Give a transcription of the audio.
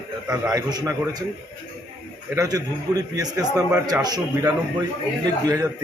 তার রায় ঘোষণা করেছেন। এটা হচ্ছে ধূপগুড়ি PS case number 492/2023।